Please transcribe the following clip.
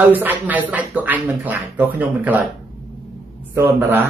ឪស្ដេចម៉ែស្ដេចក៏អញមិនខ្លាច ក៏ខ្ញុំមិនខ្លាច។ សូនតារា។